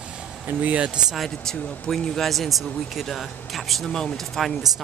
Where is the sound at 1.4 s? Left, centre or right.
Centre.